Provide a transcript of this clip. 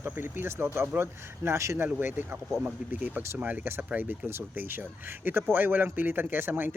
Pilipinas, Lotto Abroad, National Wedding. Ako po ang magbibigay pag sumali ka sa private consultation. Ito po ay walang pilitan kaya sa mga